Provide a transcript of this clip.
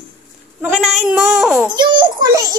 Ano kinain mo? Yung kulay.